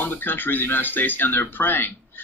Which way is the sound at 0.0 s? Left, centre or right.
Left.